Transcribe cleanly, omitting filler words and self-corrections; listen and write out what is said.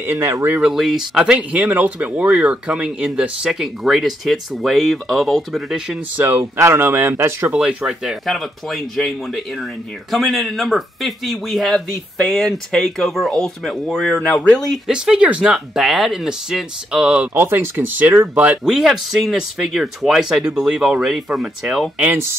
In that re-release. I think him and Ultimate Warrior are coming in the second greatest hits wave of Ultimate Edition, so I don't know, man. That's Triple H right there. Kind of a plain Jane one to enter in here. Coming in at number 50, we have the Fan Takeover Ultimate Warrior. Now, really, this figure's not bad in the sense of all things considered, but we have seen this figure twice, I do believe, already from Mattel, and